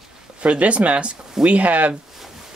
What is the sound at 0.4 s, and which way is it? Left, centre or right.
Speech, right.